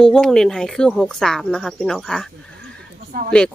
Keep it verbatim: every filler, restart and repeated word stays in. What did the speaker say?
วงเน้นให้คือหกสามนะคะ พี่น้องคะ เลข